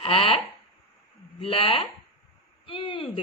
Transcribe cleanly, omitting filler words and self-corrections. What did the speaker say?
A, ல, nd.